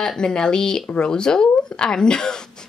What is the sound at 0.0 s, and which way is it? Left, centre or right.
Speech, left.